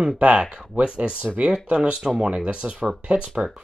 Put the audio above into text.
I'm back with a severe thunderstorm warning. This is for Pittsburgh,